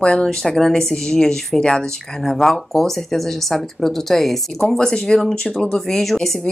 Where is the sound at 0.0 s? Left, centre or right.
Centre.